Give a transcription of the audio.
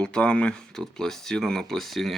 Болтами. Тут пластина, на пластині.